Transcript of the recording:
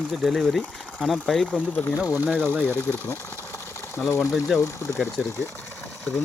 Inch delivery. ஆனால் pipe வந்து பார்த்திங்கன்னா 1.25 தான் இறக்கியிருக்கிறோம். நல்லா 1.5 இன்ச்சு அவுட்புட் கிடச்சிருக்கு. இது வந்து.